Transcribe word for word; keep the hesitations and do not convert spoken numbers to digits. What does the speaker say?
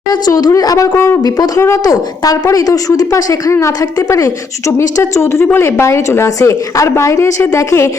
চৌধুরীর আবার কোনো বিপদ হলো না তো? তারপরেই তো সুদীপা সেখানে না থাকতে পারে মিস্টার চৌধুরী বলে বাইরে চলে আসে। আর বাইরে এসে দেখে।